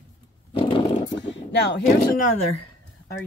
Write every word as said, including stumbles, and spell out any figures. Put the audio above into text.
Now, here's another. Are